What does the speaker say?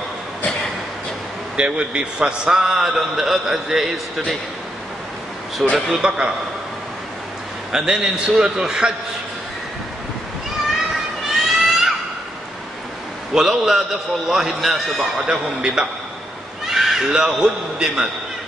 There would be fasad on the earth as there is today. Surah Al-Baqarah. And then in Surah Al-Hajj, وَلَوْلَا دَفْعُ اللَّهِ النَّاسَ بَعْدَهُمْ بِبَعْضٍ لَهُدِّمَتْ.